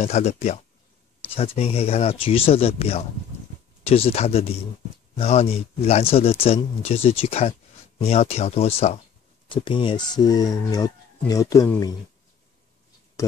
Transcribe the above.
它的表，像这边可以看到橘色的表就是它的0，然后你蓝色的针，你就是去看你要调多少。这边也是牛顿米。